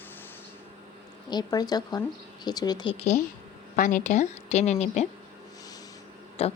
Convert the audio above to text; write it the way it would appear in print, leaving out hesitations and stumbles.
এরপরে যখন খিচুড়ি থেকে পানিটা টেনে নেবে।